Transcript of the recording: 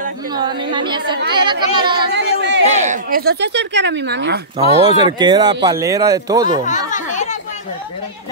No, mi mami es cerquera, camarada. Eso sí es cerquera, mi mami. No, cerquera, palera, de todo.